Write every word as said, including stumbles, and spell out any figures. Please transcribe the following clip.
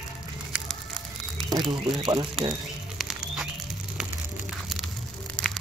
Aduh, boleh panas guys.